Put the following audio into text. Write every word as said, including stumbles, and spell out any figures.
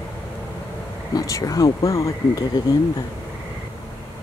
Not sure how well I can get it in, but.